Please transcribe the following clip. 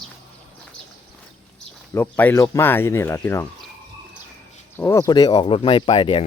หลบไปหลบมาอยู่นี่ล่ะพี่น้อง โอ้ ผู้ใดออกรถใหม่ป้ายแดง